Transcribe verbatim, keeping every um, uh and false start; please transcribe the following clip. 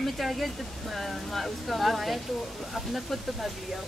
में चढ़ गया, जब उसका वो आया तो अपना खुद तो भाग लिया।